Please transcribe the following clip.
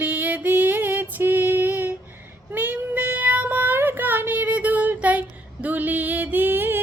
দিয়েছি, নিন্দে আমার কানের দুল তাই দুলিয়ে দিয়ে।